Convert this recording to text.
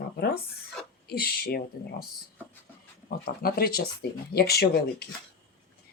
Так, раз і ще один раз. Отак, на три частини, якщо великий.